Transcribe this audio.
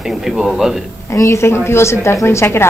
I think people will love it. And you think people should definitely check it out.